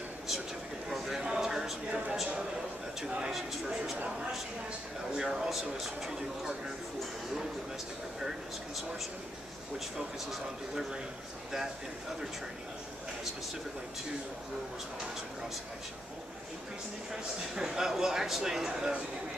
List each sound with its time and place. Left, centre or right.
1.1 s a sound: centre
5.1 s speech: centre
17.1 s speech: centre